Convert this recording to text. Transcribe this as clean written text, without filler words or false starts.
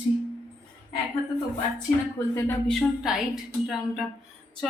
এক হাতে তো পারছি না খুলতে, এটা ভীষণ টাইট ড্রামটা।